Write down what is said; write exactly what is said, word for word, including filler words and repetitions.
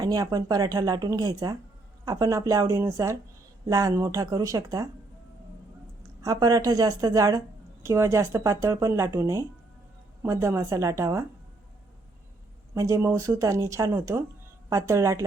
आणि आपण पराठा लाटून घ्यायचा. आपण आपल्या आवडीनुसार लहान मोठा करू शकता. हा पराठा जास्त जाड किंवा जास्त पातळ पण लाटू नये, मध्यम असा लाटावा, म्हणजे मऊसूत आणि छान होतो. पातळ लाटला.